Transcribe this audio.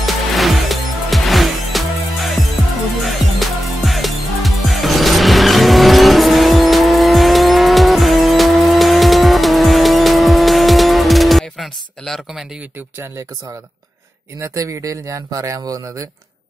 Hi friends, എല്ലാവർക്കും എന്റെ YouTube ചാനലിലേക്ക് സ്വാഗതം. ഇന്നത്തെ വീഡിയോയിൽ ഞാൻ പറയാൻ പോകുന്നത്